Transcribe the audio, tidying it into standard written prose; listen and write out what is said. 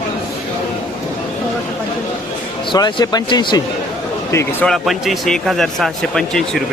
1685. ठीक आहे, 1685, 1685 रुपये.